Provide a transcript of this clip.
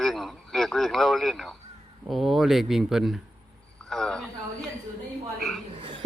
วิ่ง เลขวิ่งเราเล่นเอา โอ้ เลขวิ่งเพิ่น เออ เขาเรียนสูตรในพอเรียนอยู่